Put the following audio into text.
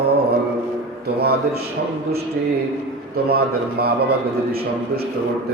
তোমাদের সন্তুষ্টি, তোমাদের মা বাবাকে যদি সন্তুষ্ট করতে।